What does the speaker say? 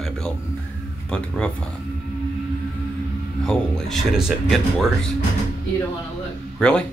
I built and put the roof on. Holy shit, is it getting worse? You don't want to look. Really?